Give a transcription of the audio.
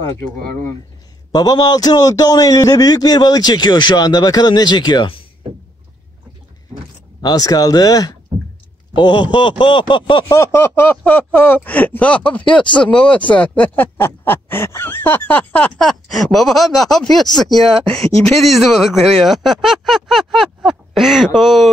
Çok ağır. Babam Altınoluk'ta 10 Eylül'de büyük bir balık çekiyor şu anda. Bakalım ne çekiyor. Az kaldı. Oho! Ne yapıyorsun baba sen? Baba ne yapıyorsun ya? İpe dizdi balıkları ya. Oo.